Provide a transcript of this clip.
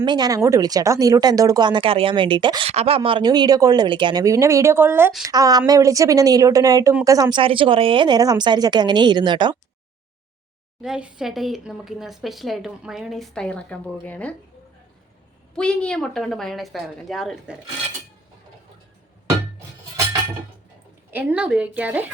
അമ്മയെ ഞാൻ അങ്ങോട്ട് വിളിച്ചേട്ടോ, നീലൂട്ട എന്തോ കൊടുക്കുകയെന്നൊക്കെ അറിയാൻ വേണ്ടിയിട്ട്. അപ്പോൾ അമ്മ പറഞ്ഞു വീഡിയോ കോളിൽ വിളിക്കാൻ. പിന്നെ വീഡിയോ കോളിൽ അമ്മയെ വിളിച്ച് പിന്നെ നീലൂട്ടനായിട്ടും ഒക്കെ സംസാരിച്ച് കുറേ നേരം സംസാരിച്ചൊക്കെ അങ്ങനെ ഇരുന്നു കേട്ടോ. ഗൈസ്, ചേട്ടായി നമുക്കിന്ന് സ്പെഷ്യലായിട്ടും മയോണൈസ് തയ്യാറാക്കാൻ പോവുകയാണ്. പുഴുങ്ങിയ മുട്ട കൊണ്ട് മയോണൈസ് തയ്യാറാക്കാം. ജാറ് എടുത്തരാം. എണ്ണ ഉപയോഗിക്കാതെ.